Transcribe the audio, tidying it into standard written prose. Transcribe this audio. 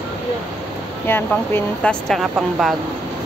Yan, pang kwintas tsaka pang bag.